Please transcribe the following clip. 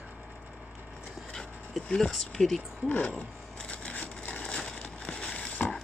It looks pretty cool.